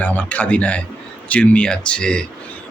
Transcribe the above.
আমার খাদিনায় চিমনি আছে।